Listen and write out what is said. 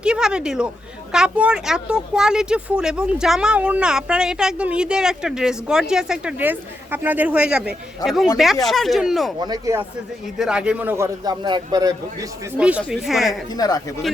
কিভাবে দিল? কাপড় এত কোয়ালিটি ফুল এবং জামা ওড়না, আপনারা এটা একদম ঈদের একটা ড্রেস, গর্জিয়াস একটা ড্রেস আপনাদের হয়ে যাবে। এবং ব্যবসার জন্য অনেকে আছে যে ঈদের আগে মনে করেন যে আমরা একবারে 20 পিস 50 পিস করে কিনে রাখে।